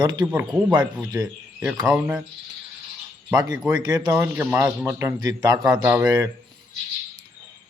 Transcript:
ધરતી પર ખૂબ આપ્યું છે, એ ખાવને. બાકી કોઈ કહેતા હોય ને કે માંસ મટનથી તાકાત આવે.